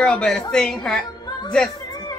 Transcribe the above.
Girl better sing her just.